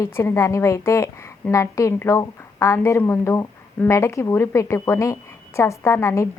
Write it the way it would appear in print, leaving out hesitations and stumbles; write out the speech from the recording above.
ఇచ్చిన దానివైతే నట్టింట్లో అందరి ముందు మెడకి ఊరి పెట్టుకొని చస్తానని.